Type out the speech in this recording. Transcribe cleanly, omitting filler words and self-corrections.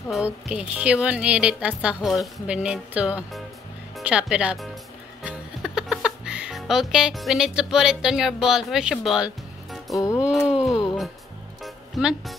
Okay, she won't eat it as a whole. We need to chop it up. Okay, we need to put it on your bowl. Where's your bowl? Ooh. Come on.